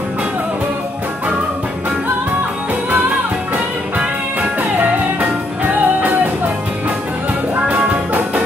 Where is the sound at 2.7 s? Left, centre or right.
Right.